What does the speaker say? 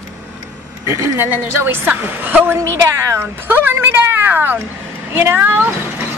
And then there's always something pulling me down, you know?